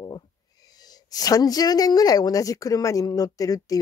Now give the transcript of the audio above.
30年ぐらい同じ車に乗ってるってい